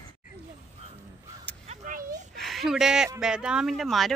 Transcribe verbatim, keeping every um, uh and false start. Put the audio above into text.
ഇവിടെ ബദാമിന്റെ മരം.